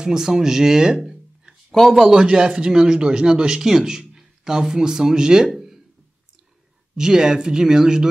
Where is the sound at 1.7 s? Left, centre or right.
Centre.